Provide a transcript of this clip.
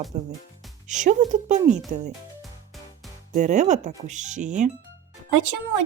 Що ви тут помітили? Дерева та кущі. А чому?